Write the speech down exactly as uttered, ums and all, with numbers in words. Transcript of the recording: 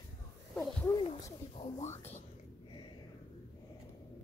Wait, who are those people walking?